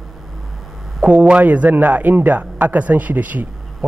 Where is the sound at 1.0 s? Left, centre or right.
Right.